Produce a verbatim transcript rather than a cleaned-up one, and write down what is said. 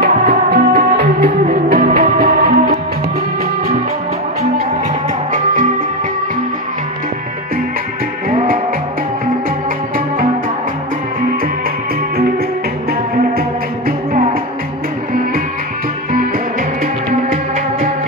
(no speech)